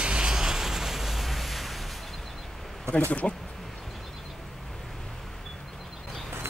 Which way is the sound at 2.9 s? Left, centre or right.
Right.